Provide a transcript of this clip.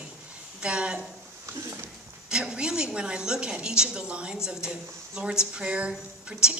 That really when I look at each of the lines of the Lord's Prayer, particularly